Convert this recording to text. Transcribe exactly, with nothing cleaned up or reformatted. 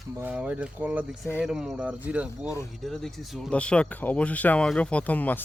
বাবা, এটা কল্লা দেখছি এর মোড় আর জিরা বড় হিটারে দেখছি ছোট। দর্শক, অবশেষে আমাকে প্রথম মাছ।